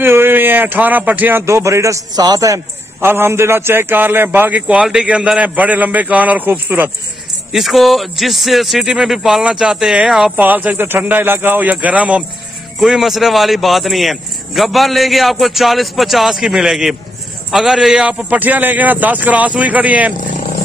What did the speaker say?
हुई हैं, 18 पट्टियां, 2 ब्रीडर साथ हैं। अल्हम्दुलिल्लाह चेक कर लें, बाकी क्वालिटी के अंदर है, बड़े लंबे कान और खूबसूरत। इसको जिस सिटी में भी पालना चाहते हैं आप पाल सकते हैं, ठंडा इलाका हो या गर्म हो, कोई मसले वाली बात नहीं है। गब्बर लेंगे आपको 40-50 की मिलेगी। अगर ये आप पट्टियां लेंगे ना, 10 क्रॉस हुई खड़ी हैं।